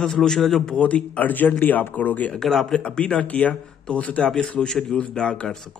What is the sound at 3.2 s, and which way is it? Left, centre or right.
Speech, left.